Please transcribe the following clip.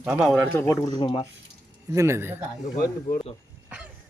மாமா ஒரு இடத்துல போட்டு கொடுத்துருமாம்மா. இது என்னது?